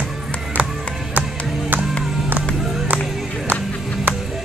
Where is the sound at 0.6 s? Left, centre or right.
Right.